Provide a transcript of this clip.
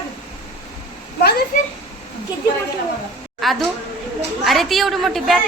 मागे फिर, किती मोठी. आदू, अरे ती एवढी मोठी बॅग.